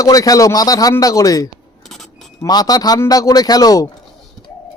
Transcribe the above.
করে খেলো, মাথা ঠান্ডা করে, মাথা ঠান্ডা করে খেলো।